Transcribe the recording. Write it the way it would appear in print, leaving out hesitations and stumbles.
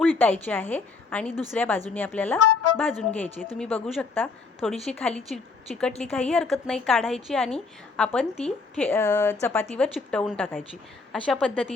उलटायचे आहे आणि दुसऱ्या बाजूने आपल्याला भाजून घ्यायचे. तुम्ही बघू शकता थोडीशी खाली चिकटली काही हरकत नाही, काढायची आणि आपण ती चपातीवर चिकटवून टाकायची. अशा पद्धतीने.